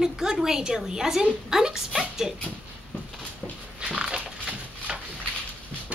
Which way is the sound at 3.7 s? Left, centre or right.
Right.